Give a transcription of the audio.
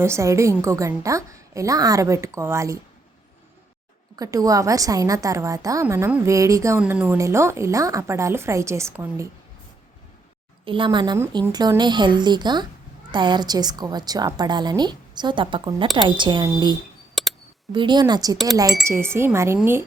Side ఇంకో గంట ఇలా ఆరబెట్టుకోవాలి. ఒక 2 అవర్స్ అయిన తర్వాత మనం వేడిగా ఉన్న నూనెలో ఇలా అప్పడాలు ఫ్రై చేసుకోండి. ఇలా మనం ఇంట్లోనే హెల్తీగా తయారు చేసుకోవచ్చు అప్పడాలని. సో తప్పకుండా ట్రై చేయండి. వీడియో నచ్చితే లైక్ చేసి మరిన్ని.